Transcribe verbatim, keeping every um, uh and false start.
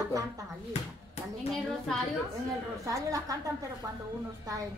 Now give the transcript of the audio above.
Cantan allí. ¿En el Rosario? En el Rosario las cantan, pero cuando uno está en